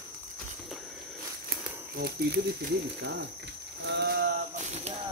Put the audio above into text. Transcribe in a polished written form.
Kopi itu di sini bisa. Maksudnya.